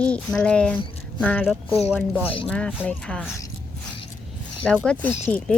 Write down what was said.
แมลงมารบกวนบ่อยมากเลยค่ะ เราก็จะฉีก